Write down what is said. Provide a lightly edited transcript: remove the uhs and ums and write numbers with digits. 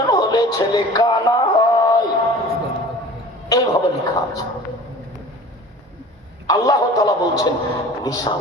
হলে ছেলে কানা হয়, এইভাবে লেখা আছে। আল্লাহ তাআলা বলছেন নিসা।